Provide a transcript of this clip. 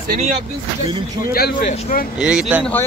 Senin yaptığın sıcak silikon. Gel buraya. Yürü git lan.